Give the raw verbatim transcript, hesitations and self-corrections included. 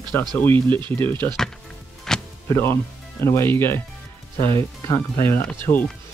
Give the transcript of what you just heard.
Stuff. So all you literally do is just put it on and away you go. So can't complain with that at all.